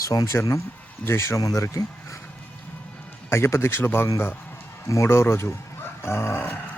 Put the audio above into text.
స్వామి శరణం, జై శ్రీరామ్ అందరికీ. అయ్యప్ప దీక్షలో భాగంగా మూడవ రోజు.